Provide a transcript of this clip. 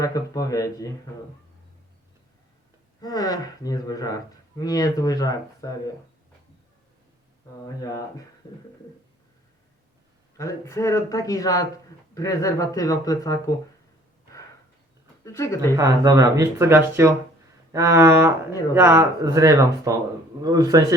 Brak odpowiedzi. Ech, niezły żart. Niezły żart, serio. O ja. Ale serio, taki żart. Prezerwatywa w plecaku. Dlaczego to jest? Aha, dobra, wiesz co, gościu? Ja zrywam z tą. W sensie.